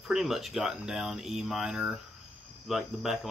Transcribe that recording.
Pretty much gotten down E minor like the back of